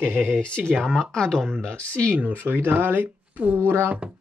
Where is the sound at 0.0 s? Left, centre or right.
Right.